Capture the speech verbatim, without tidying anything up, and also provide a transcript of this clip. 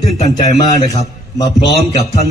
ตื้นตันใจมากนะครับ มาพร้อมกับท่าน